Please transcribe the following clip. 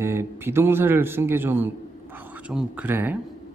Be동사를 쓴 게 좀 그래.